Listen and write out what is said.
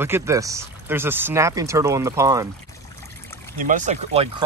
Look at this. There's a snapping turtle in the pond. He must have like.